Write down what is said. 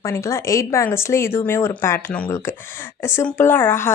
பண்ணிக்கலாம். 8 பேங்கிள்ஸில் இதுவுமே ஒரு பேட்டர்ன் உங்களுக்கு சிம்பிளாக அழகாக.